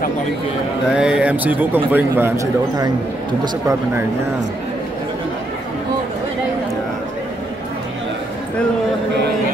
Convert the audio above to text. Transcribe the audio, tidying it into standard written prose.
Đây MC Vũ Công Vinh và MC Đỗ Thanh. Chúng ta sẽ qua bên này nha. Hello, hello.